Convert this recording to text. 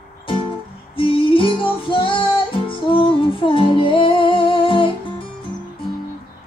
The eagle flies on Friday.